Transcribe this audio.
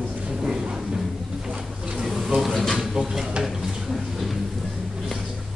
Добре.